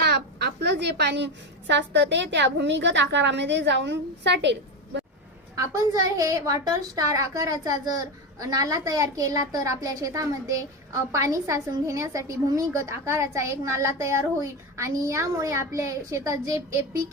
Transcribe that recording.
आपलं जे पाणी साचतं ते त्या भूमिगत आकारामध्ये जाऊन साठेल. आपण जर हे वॉटर स्टार आकाराचा जर नाला तयार केला तर आपल्या शेतामध्ये पाणी साचून घेण्यासाठी भूमिगत आकाराचा एक नाला तयार होईल आणि यामुळे आपल्या शेतात जे पीक.